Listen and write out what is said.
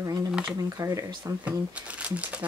Random Jimin card or something into